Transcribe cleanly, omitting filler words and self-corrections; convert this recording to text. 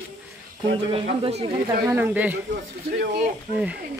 공부를 한 번씩 한다고 하는데, 네.